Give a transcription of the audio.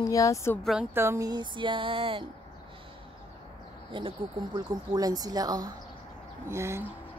Yan, sobrang tamis yan. Yan, nagkukumpul-kumpulan sila, oh. Yan.